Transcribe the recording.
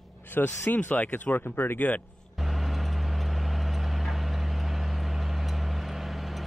So it seems like it's working pretty good.